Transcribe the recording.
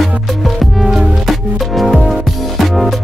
(no speech)